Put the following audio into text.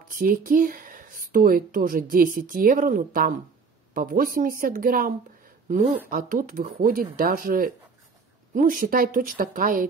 Аптеке стоит тоже 10 евро, но там по 80 грамм. Ну, а тут выходит даже, ну, считай, точно такая.